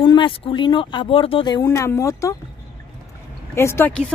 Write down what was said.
Un masculino a bordo de una moto. Esto aquí.